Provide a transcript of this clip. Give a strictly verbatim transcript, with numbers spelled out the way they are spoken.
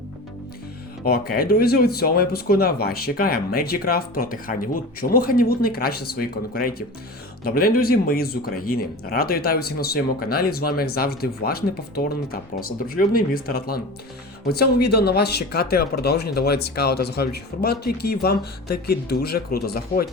Окей, друзі, у цьому випуску на вас чекає Magicraft проти Honeywood. Чому Honeywood найкраще за своїх конкурентів? Добрий день, друзі, ми з України. Радо вітаю всіх на своєму каналі. З вами, як завжди, ваш неповторний та просто дружелюбний містер Атлант. У цьому відео на вас чекатиме продовження доволі цікавого та захоплюючого формату, який вам таки дуже круто заходить.